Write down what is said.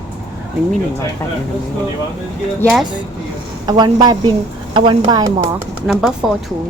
มันมี108 Yes, I want buy bing, I want buy more number 42.